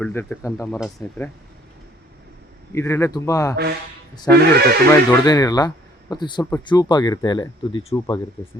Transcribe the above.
ಬೆಳೆದಿರ್ತಕ್ಕಂಥ ಮರ ಸ್ನೇಹಿತರೆ. ಇದರೆಲ್ಲ ತುಂಬ ಸಣ್ಣದಿರುತ್ತೆ, ತುಂಬ ದೊಡ್ಡದೇನಿರಲ್ಲ ಮತ್ತು ಸ್ವಲ್ಪ ಚೂಪಾಗಿರುತ್ತೆ ಎಲೆ, ತುದಿ ಚೂಪಾಗಿರುತ್ತೆ ಸ್ನೇಹಿತರೆ.